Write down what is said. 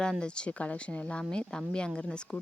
இருந்துச்சு கலெக்ஷன் எல்லாமே. தம்பி அங்கேருந்து ஸ்கூட்டி.